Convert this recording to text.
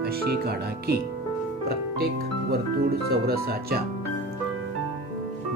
अशी काढा की प्रत्येक वर्तुळ चौरसाच्या.